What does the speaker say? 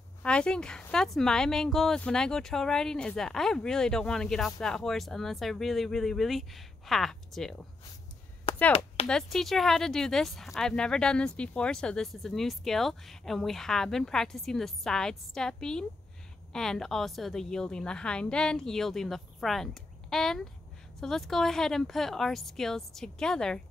I think that's my main goal is when I go trail riding is that I really don't want to get off that horse unless I really, really, really have to. So let's teach her how to do this. I've never done this before, so this is a new skill, and we have been practicing the side stepping and also the yielding the hind end, yielding the front end. So let's go ahead and put our skills together.